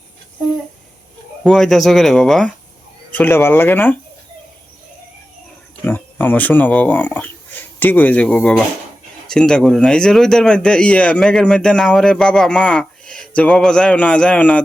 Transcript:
হুয়াইতেছো রে বাবা? শরীরটা ভালো লাগে না? না আমার শোনা বাবা, আমার ঠিক হয়ে যাবো বাবা, চিন্তা করো না। এই যে রোদের মধ্যে ইয়ে মেঘের মধ্যে না হরে বাবা মা যে বাবা যায় না যায় না।